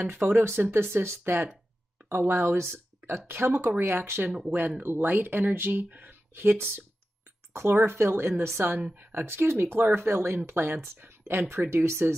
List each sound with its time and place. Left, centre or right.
0.0 s speech: right
7.5 s speech: right